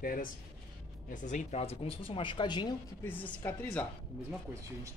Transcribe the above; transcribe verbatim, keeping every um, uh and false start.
Essas entradas, é como se fosse um machucadinho que precisa cicatrizar. A mesma coisa, se a gente